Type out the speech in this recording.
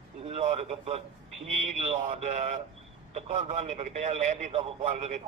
လီၤဒီးကပထံလီၤဒီး တခီဘျီန့ၣ် ပကတဲလဲၣ် ဒ်သိးပပှၤကလုာ်န့ၣ်